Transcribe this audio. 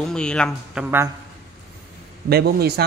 45 trăm băng. B46.